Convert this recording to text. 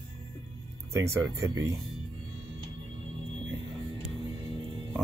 Things that it could be.